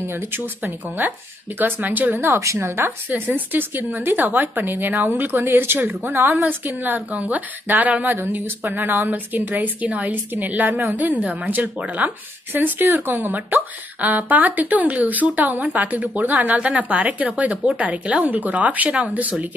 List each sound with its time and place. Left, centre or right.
0.0 s a woman's voice: right
2.4 s speech: right
2.8 s a woman's voice: right
6.4 s a woman's voice: right